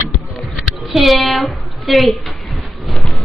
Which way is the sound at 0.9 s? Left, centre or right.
Centre.